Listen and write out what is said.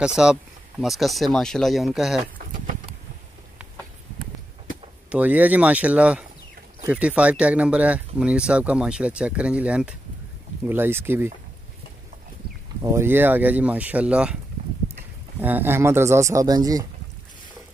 साहब मस्कत से माशाल्लाह ये उनका है। तो ये जी माशाल्लाह 55 टैग नंबर है मुनीर साहब का माशाल्लाह। चेक करें जी लेंथ गुलाई इसकी भी। और ये आ गया जी माशाल्लाह अहमद रज़ा साहब हैं जी।